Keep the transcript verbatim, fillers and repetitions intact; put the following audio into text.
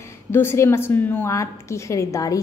दूसरे मसनूआत की ख़रीदारी।